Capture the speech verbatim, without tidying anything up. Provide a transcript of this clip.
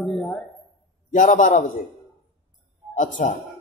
ग्यारह बारह बजे। अच्छा।